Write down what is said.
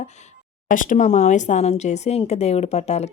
First మా మామయ్య స్నానం చేసి ఇంకా దేవుడి పటాలకి.